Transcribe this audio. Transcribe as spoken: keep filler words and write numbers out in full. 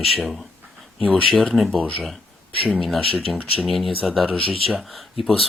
Się. Miłosierny Boże, przyjmij nasze dziękczynienie za dar życia i posłanie.